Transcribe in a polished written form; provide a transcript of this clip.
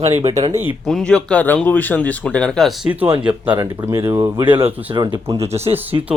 పెట్టారండి. ఈ పుంజు యొక్క రంగు విషయం తీసుకుంటే కనుక సీతు అని చెప్తున్నారండి. ఇప్పుడు మీరు వీడియోలో చూసేటువంటి పుంజు వచ్చేసి సీతు.